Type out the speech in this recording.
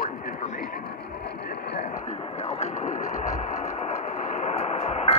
Information. This test is now concluded.